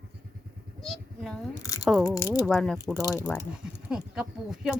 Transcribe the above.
ยิบหนึ่ง โอ้ย บ้านเนี่ยกูร้อยบ้านเนี่ย กระปูเพียบ